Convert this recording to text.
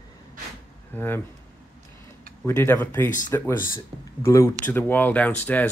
We did have a piece that was glued to the wall downstairs.